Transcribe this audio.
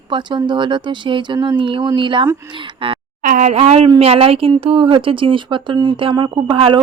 পছন্দ হলো, তো সেই জন্য নিয়েও নিলাম। আর আর মেলায় কিন্তু হচ্ছে জিনিসপত্র নিতে আমার খুব ভালো।